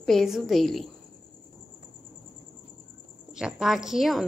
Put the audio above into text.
Peso dele. Já tá aqui, ó.